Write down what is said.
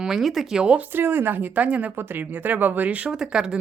Мені такі обстріли і нагнітання не потрібні. Треба вирішувати кардинально.